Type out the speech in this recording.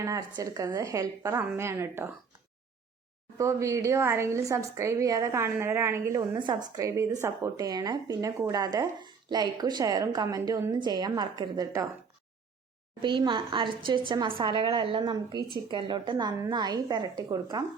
അരച്ചെടുക്കുന്നത്. Helper അമ്മയാണ് കേട്ടോ. അപ്പോൾ വീഡിയോ ആരെങ്കിലും സബ്സ്ക്രൈബ് ചെയ്യാതെ കാണുന്നവരാണെങ്കിൽ ഒന്ന് സബ്സ്ക്രൈബ് ചെയ്ത് സപ്പോർട്ട് ചെയ്യണേ. പിന്നെ കൂടാതെ ലൈക്കും ഷെയറും കമൻറ്റും ഒന്നും ചെയ്യാൻ മറക്കരുത് കേട്ടോ. അപ്പോൾ ഈ അരച്ചു വെച്ച മസാലകളെല്ലാം നമുക്ക് ഈ ചിക്കനിലോട്ട് നന്നായി പുരട്ടി കൊടുക്കാം.